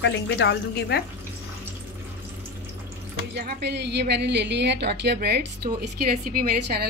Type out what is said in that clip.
का लिंक भी डाल दूँगी मैं। तो यहाँ पे ये मैंने ले ली है टॉर्टिया ब्रेड्स। तो इसकी रेसिपी मेरे चैनल